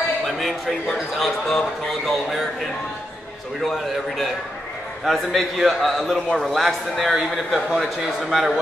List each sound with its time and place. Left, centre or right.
0.4 s speech: centre
3.6 s speech: centre